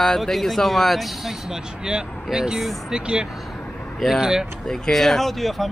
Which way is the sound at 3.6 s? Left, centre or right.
Left.